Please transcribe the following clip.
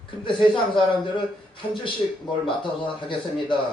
근데 세상 사람들은 한 줄씩 뭘 맡아서 하겠습니다.